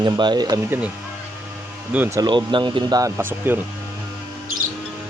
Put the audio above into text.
Yung bahay, ano dyan eh. Doon, sa loob ng tindahan, pasok yun.